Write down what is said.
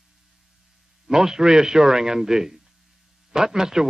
Most reassuring indeed. But, Mr.